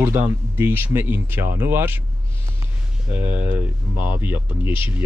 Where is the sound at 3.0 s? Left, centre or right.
Right.